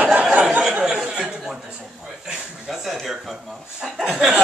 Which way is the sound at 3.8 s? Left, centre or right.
Centre.